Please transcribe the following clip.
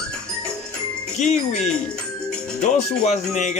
Kiwi, dos uvas negras.